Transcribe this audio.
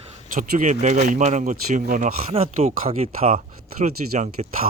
저쪽에 내가 이만한 거 지은 거는 하나도 각이 다 틀어지지 않게 다.